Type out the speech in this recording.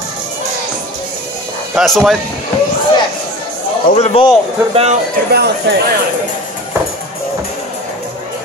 Pass the white. Over the vault to the balance tank.